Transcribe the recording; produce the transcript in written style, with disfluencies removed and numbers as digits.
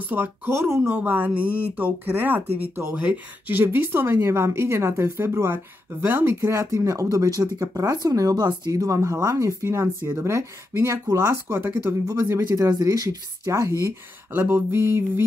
Doslova korunovaní tou kreativitou, hej. Čiže vyslovene vám ide na ten február veľmi kreatívne obdobie, čo sa týka pracovnej oblasti, idú vám hlavne financie, dobre? Vy nejakú lásku a takéto vy vôbec nebudete teraz riešiť vzťahy, lebo vy